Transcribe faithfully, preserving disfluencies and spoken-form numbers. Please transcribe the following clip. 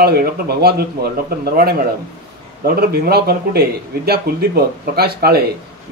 Salve, doctor Bhagwan Dhutmal, doctor Narwade madam, doctor Bhimrao Kankute, Vidya Kuldeepak, Prakash Kale.